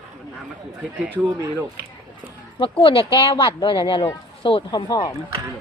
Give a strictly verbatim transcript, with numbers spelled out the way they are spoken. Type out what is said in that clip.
น้ำมะกรูด ทิชชู่มีลูก มะกรูดเนี่ยแก้หวัดด้วยนะเนี่ยลูก สูตรหอมๆ